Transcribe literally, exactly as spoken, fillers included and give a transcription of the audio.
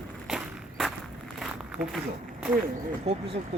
호피석. 예, 예. 호피석도.